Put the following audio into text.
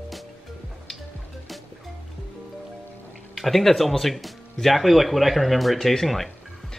I think that's almost exactly like what I can remember it tasting like.